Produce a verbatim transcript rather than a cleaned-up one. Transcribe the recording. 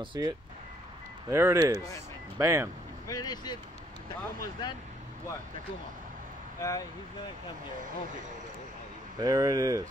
See it? There it is. Bam. Finish it. Tacoma's done? What? Tacoma. Uh, he's gonna come here. Okay. There it is.